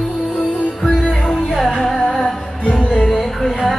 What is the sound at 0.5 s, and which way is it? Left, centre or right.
Music, left.